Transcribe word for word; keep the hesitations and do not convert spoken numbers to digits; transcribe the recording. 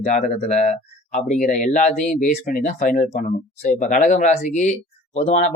ஜாதகத்தில் அப்படிங்கிற எல்லாத்தையும் பேஸ் பண்ணி தான் ஃபைனல் பண்ணணும். ஸோ இப்போ கடகம் ராசிக்கு பொதுவான.